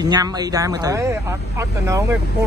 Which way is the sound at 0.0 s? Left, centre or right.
Centre.